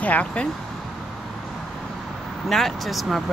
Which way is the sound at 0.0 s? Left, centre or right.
Centre.